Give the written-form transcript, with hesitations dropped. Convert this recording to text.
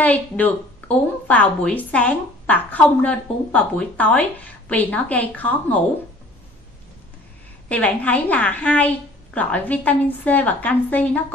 Được uống vào buổi sáng và không nên uống vào buổi tối vì nó gây khó ngủ. Thì bạn thấy là hai loại vitamin C và canxi nó.